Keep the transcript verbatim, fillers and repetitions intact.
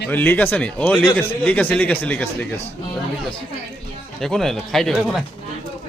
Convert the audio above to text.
ওই লিক আছে নি? ও, লিক আছে, লিক আছে, লিক আছে, লিক আছে, লিক আছে, লিক আছে। একো নাই, খাই দিয়ক। একো নাই।